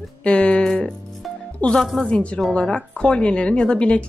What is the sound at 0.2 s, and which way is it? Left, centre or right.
Speech, left.